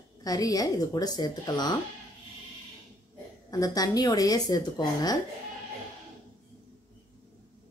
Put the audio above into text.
கறியை இது கூட சேர்த்துக்கலாம். அந்த தண்ணியோடையே சேர்த்துக்கோங்க.